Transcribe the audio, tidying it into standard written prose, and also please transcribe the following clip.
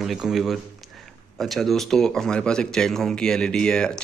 वालेकुम व्यूअर। अच्छा दोस्तों, हमारे पास एक चैंगहोंग की एलईडी है।